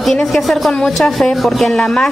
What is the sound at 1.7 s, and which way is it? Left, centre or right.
Speech, centre.